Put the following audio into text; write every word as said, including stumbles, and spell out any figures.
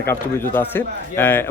কারচুপি জুতা আছে। আহ,